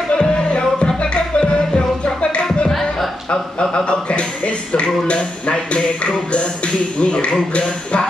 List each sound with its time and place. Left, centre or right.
0.2 s music: left
3.3 s a sound: left
4.7 s speech: left